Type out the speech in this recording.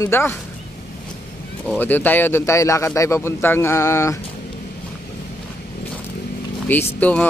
Ganda. Oh, doon tayo, lakad tayo papuntang Phase 2 mga.